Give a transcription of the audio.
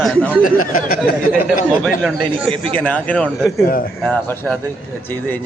ഇതെന്റെ മൊബൈലിലുണ്ട്, എനിക്ക് കേൾപ്പിക്കാൻ ആഗ്രഹമുണ്ട്. പക്ഷെ അത് ചെയ്ത് കഴിഞ്ഞാൽ.